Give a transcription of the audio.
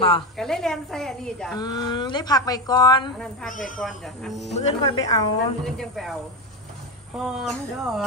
บ่ ก็เลยแล่นใส่อันนี้จ้ะ เลยพักไว้ก่อน อันนั้นพักไว้ก่อนจ้ะ มื้ออื่นค่อยไปเอา อันนั้นมื้ออื่นจังไปเอา หอมดอ